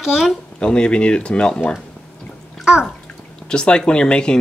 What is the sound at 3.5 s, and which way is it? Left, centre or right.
Speech, centre.